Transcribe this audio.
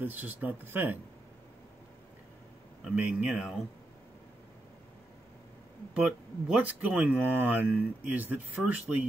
It's just not the thing. I mean, you know. But what's going on is that, firstly,